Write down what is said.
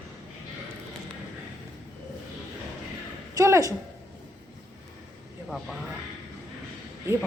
চলে এসো। এ বাবা, এ।